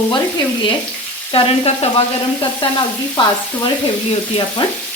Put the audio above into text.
वर ठेवली आहे, कारण का तवा गरम करताना अगदी फास्टवर ठेवली होती आपण.